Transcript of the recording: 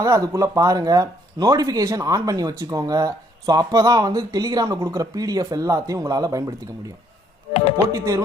அதுக்குள்ளே பாருங்கள். Notification on பண்ணி வச்சுக்கோங்க. ஸோ அப்போ தான் வந்து டெலிகிராமில் கொடுக்குற பிடிஎஃப் எல்லாத்தையும் உங்களால் பயன்படுத்திக்க முடியும். போட்டித் தேர்வு.